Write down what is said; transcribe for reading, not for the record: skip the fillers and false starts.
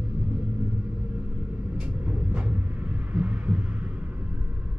(no speech)